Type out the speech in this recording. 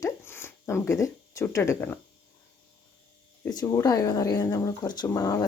നമുക്കിത് ചുട്ടെടുക്കണം. ഇത് ചൂടായോ എന്നറിയാൻ നമ്മൾ കുറച്ച് മാവ്.